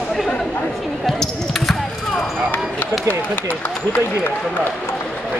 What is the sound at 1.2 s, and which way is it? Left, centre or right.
Basketball bounce, centre.